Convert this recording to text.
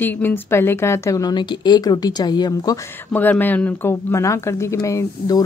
Means पहले कहा था उन्होंने कि एक रोटी चाहिए हमको, मगर मैं उनको मना कर दी कि मैं दो।